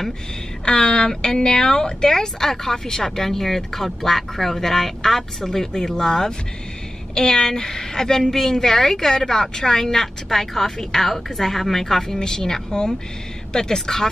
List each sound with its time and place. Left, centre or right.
0.7 s a woman's voice: left